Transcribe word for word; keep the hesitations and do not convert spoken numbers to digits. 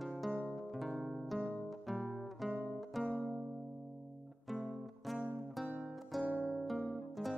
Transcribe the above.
(no speech)